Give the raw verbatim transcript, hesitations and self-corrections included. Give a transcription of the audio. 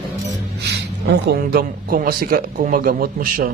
Oh, kung gam, kung asika, kung magamot mo siya.